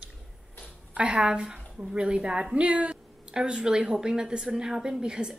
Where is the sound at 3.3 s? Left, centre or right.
Centre.